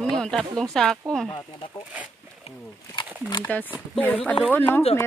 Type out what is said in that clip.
Yun, tatlong sako. Tapos meron pa doon, no?